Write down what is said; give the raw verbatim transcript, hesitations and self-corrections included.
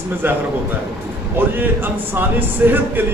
में जहर होता है और ये इंसानी सेहत के लिए।